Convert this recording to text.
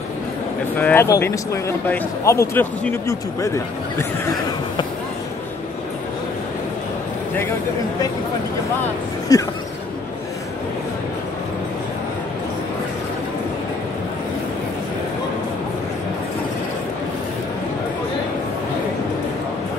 Even binnensleuren de beest. Allemaal terug te zien op YouTube, hè dit. Zeker ook de unpacking van die Yamaha. Ja.